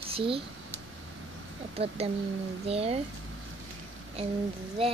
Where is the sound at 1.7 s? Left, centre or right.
Right.